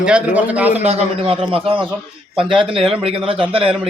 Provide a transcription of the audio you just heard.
പഞ്ചായത്തിന് കുറച്ച് കാശുണ്ടാക്കാൻ വേണ്ടി മാത്രം മാസാമാസം പഞ്ചായത്തിന് ലേലം വിളിക്കുന്ന ചന്ത ലേലം.